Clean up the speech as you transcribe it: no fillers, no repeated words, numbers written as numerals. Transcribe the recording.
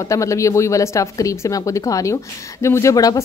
होता है। मतलब ये वही वाला स्टफ़ करीब से मैं आपको दिखा रही हूँ जो मुझे बड़ा।